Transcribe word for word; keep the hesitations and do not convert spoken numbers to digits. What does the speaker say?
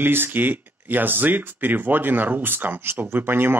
Английский язык в переводе на русском, чтобы вы понимали.